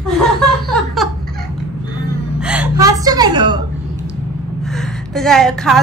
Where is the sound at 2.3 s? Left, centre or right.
Centre.